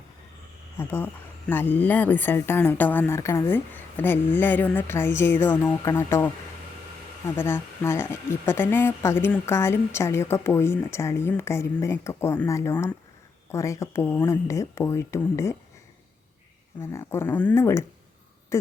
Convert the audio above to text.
അപ്പോൾ നല്ല റിസൾട്ടാണ് കേട്ടോ വന്നിറക്കണത്. അതെല്ലാവരും ഒന്ന് ട്രൈ ചെയ്ത് നോക്കണം കേട്ടോ. അപ്പോൾ ദാ ഇപ്പം തന്നെ പകുതി മുക്കാലും ചളിയൊക്കെ പോയി, ചളിയും കരിമ്പിനൊക്കെ നല്ലോണം കുറേയൊക്കെ പോകണുണ്ട്, പോയിട്ടുമുണ്ട്. ഒന്ന് വെളുത്ത്.